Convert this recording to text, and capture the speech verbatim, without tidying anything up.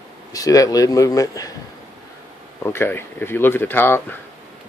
You see that lid movement? Okay, if you look at the top,